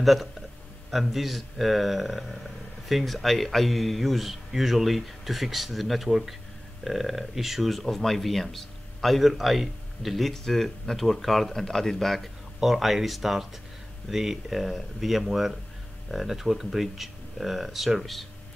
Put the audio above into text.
And these things I use usually to fix the network issues of my VMs. Either I delete the network card and add it back, or I restart the VMware network bridge service.